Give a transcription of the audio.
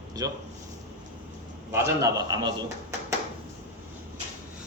그죠? 맞았나봐, 아마도.